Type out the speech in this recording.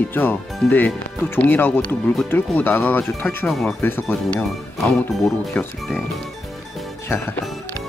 있죠. 근데 또 종이라고 또 물고 뚫고 나가가지고 탈출하고 막 그랬었거든요. 아무것도 모르고 키웠을 때.